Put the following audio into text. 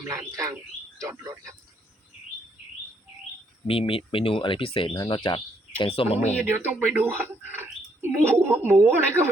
ลานจ้างจอดรถแล้ว มีเมนูอะไรพิเศษไหมฮะนอกจากแกงส้มมะม่วง เดี๋ยวต้องไปดู หมูอะไรก็